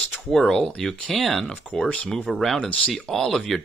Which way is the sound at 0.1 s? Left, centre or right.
Centre.